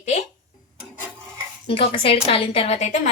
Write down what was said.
అయితే ఇంకొక సైడ్ కాలిన తర్వాత అయితే.